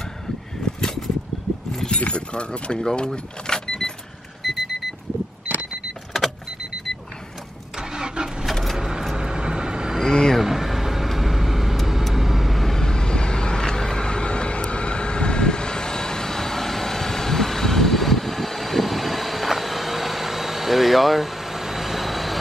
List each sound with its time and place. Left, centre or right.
2.0 s keys jangling: left
4.4 s alarm clock: centre
7.9 s vehicle: right
10.0 s vehicle: centre
10.4 s vehicle: centre
12.6 s vehicle: centre
14.0 s vehicle: left; by 22.4 s centre